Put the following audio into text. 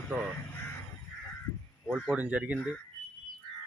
కోల్పోవడం జరిగింది.